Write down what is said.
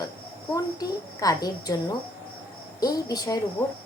কোনটি কাদের জন্য, এই বিষয়ের উপর।